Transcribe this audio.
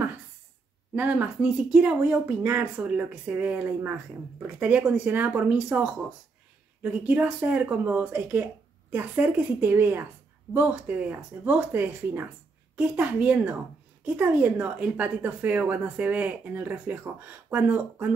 Más, nada más. Ni siquiera voy a opinar sobre lo que se ve en la imagen, porque estaría condicionada por mis ojos. Lo que quiero hacer con vos es que te acerques y te veas, vos te veas, vos te definas. ¿Qué estás viendo? ¿Qué está viendo el patito feo cuando se ve en el reflejo? Cuando